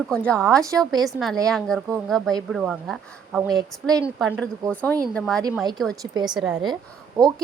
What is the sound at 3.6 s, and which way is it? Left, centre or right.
Speech, centre.